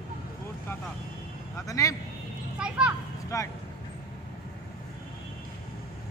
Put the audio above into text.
Fourth kata. Kata name? Saifa. Start.